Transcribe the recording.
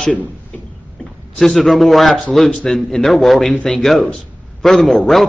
Shouldn't we? Since there are no more absolutes, then in their world anything goes. Furthermore, relative